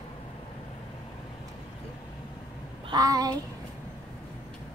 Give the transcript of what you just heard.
Bye.